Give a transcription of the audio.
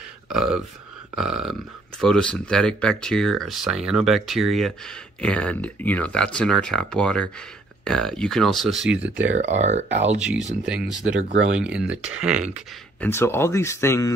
of photosynthetic bacteria or cyanobacteria, and you know, that's in our tap water. You can also see that there are algae and things that are growing in the tank. And so all these things